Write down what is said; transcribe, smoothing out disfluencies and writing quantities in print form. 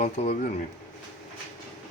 Bant alabilir miyim?